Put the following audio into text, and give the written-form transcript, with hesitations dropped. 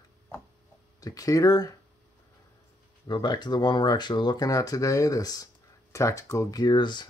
Decatur. Go back to the one we're actually looking at today, this Tactical Gearz